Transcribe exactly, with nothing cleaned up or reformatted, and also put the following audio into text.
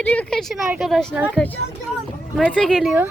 Geliyor, kaçın arkadaşlar, kaçın. Mete geliyor.